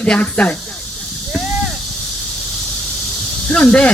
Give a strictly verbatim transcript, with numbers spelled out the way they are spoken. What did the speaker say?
대학살. 그런데.